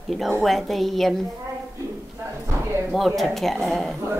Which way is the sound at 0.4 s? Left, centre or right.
Centre.